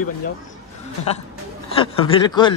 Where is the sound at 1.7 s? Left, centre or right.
Centre.